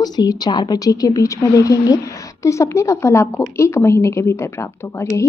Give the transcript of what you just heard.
से 4 बजे के बीच में देखेंगे तो इस सपने का फल आपको 1 महीने के भीतर प्राप्त होगा। और यही।